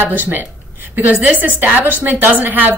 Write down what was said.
Because this establishment doesn't have